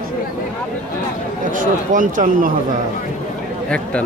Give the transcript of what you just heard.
155,000 একটা।